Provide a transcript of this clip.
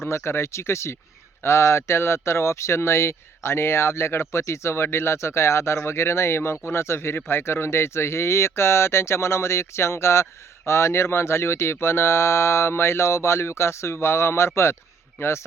पूर्ण करायची कशी? त्याला तर ऑप्शन नाही आणि आपल्याकडं पतीचं, वडिलाचं काय आधार वगैरे नाही, मग कुणाचं व्हेरीफाय करून द्यायचं, हे एक त्यांच्या मनामध्ये एक शंका निर्माण झाली होती. पण महिला व बालविकास विभागामार्फत.